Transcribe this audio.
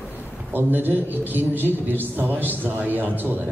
Onları ikinci bir savaş zayiatı olarak.